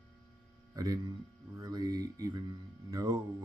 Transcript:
I didn't really even know.